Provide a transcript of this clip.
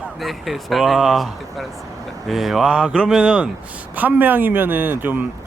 네, 와. 460대 팔았습니다. 예, 와, 그러면은 판매량이면은 좀.